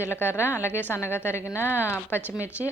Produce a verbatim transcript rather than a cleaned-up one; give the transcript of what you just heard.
జీలకర్ర, అలాగే సన్నగా తరిగిన పచ్చిమిర్చి.